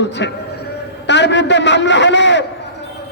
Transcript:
তার বিরুদ্ধে মামলা হলো।